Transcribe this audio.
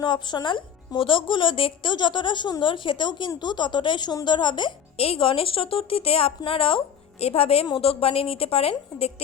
Optional. মোদকগুলো দেখতেও যতটা সুন্দর, খেতেও কিন্তু ততটাই সুন্দর হবে। এই গণেশ চতুর্থীতে আপনারাও এভাবে মোদক বানিয়ে নিতে পারেন। দেখতে।